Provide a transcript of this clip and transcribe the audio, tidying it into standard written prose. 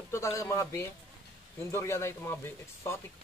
Ito talaga mga B. Yung durian na ito mga B. Exotic.